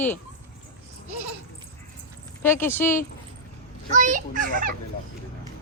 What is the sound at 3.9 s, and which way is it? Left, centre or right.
Speech, right.